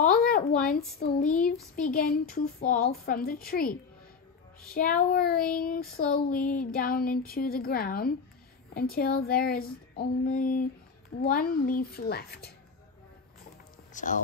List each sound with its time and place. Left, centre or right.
0.6 s a woman's voice: centre
1.8 s speech: left
4.7 s speech: left
13.9 s speech: left